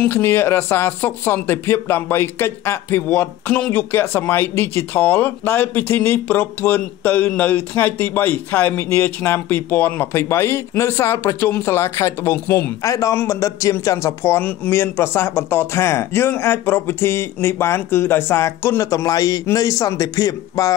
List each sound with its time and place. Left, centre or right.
0.0 s speech: left
12.8 s speech: left
14.4 s speech: left
14.8 s speech: left